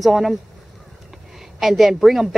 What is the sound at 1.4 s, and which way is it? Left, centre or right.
Speech, centre.